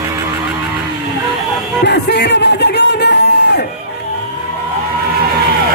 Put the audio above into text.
Pra cima, Várzea Grande!